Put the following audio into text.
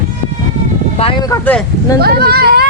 पाणी मी खातोय. नंतर.